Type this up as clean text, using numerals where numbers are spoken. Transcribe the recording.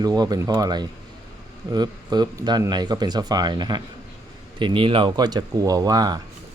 รู้ว่าเป็นเพราะอะไร ปึ๊บปึ๊บด้านในก็เป็น sapphire นะฮะ ทีนี้เราก็จะกลัวว่า